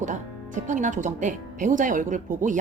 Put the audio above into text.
보다 재판이나 조정 때 배우자의 얼굴을 보고.